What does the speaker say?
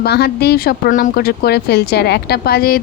বাঁ হাত দিয়েই সব প্রণাম করে ফেলছে। আর একটা পা যেহেতু